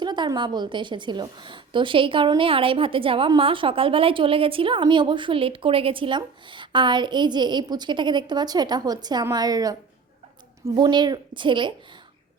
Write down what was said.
তার মা বলতে এসেছিল, তো সেই কারণে আড়াই ভাতে যাওয়া। মা সকালবেলায় চলে গেছিলো, আমি অবশ্য লেট করে গেছিলাম। আর এই যে এই পুচকেটাকে দেখতে পাচ্ছ, এটা হচ্ছে আমার বোনের ছেলে।